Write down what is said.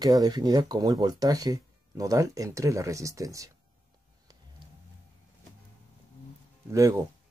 Queda definida como el voltaje nodal entre la resistencia. Luego,